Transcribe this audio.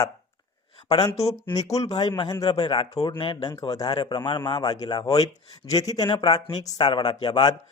પરંતુ નિકુલભાઈ મહેન્દ્રભાઈ રાઠોડને ડંખ વધારે પ્રમાણમાં વાગેલા હોય, જેથી તેને પ્રાથમિક સારવાર આપ્યા બાદ.